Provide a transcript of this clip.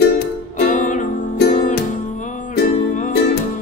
Oh no, oh no, oh no, oh no.